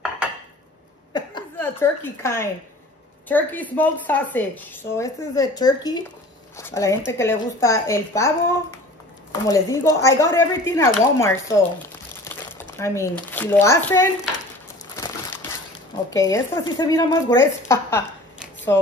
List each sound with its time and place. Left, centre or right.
1.1 s a sound: centre
3.3 s a woman's voice: centre
9.3 s a woman's voice: centre
12.7 s a woman's voice: centre
16.1 s a woman's voice: centre